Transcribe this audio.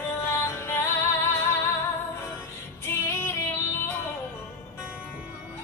Dirimu.